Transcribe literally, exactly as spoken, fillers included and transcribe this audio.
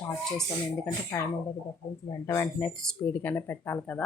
Start చేస్తాము. ఎందుకంటే time ఉండదు కదా ఫ్రెండ్స్, వెంట వెంటనే స్పీడ్గానే పెట్టాలి కదా.